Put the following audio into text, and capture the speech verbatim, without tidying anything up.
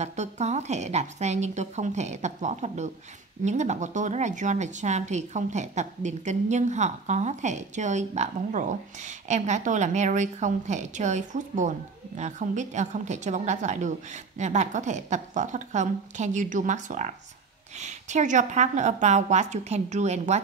Tôi có thể đạp xe nhưng tôi không thể tập võ thuật được. Những người bạn của tôi đó là John và Sam thì không thể tập điền kinh nhưng họ có thể chơi bóng rổ. Em gái tôi là Mary không thể chơi football, à, không biết à, không thể chơi bóng đá giỏi được. À, bạn có thể tập võ thuật không? Can you do martial arts? Tell your partner about what you can do and what.